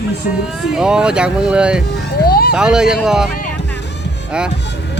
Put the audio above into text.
อ๋อ จากเมืองเลย สาวเลยยังรอ อ่ะ